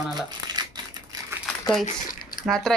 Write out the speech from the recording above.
Guys, ನನ್ನ ಹತ್ರ.